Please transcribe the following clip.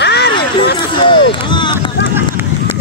Masuk.